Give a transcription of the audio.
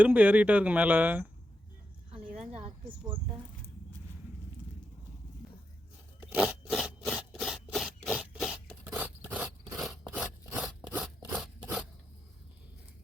திரும்ப ஏறிக்கிட்டே இருக்கு மேலே. அன்னைக்கு தான் சாக்பீஸ் போட்டேன்.